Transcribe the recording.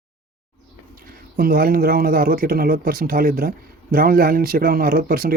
ಒಂದು ಹಾಲಿನ ದ್ರಾವಣದ 60 ಲೀಟರ್ 40% ಹಾಲು ಇದ್ದರೆ ದ್ರಾವಣದಲ್ಲಿ ಹಾಲಿನ ಶೇಕಡಾವನ್ನು 60%